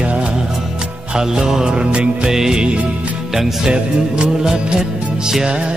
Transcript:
Halor ning pe dang sep ula pet sya.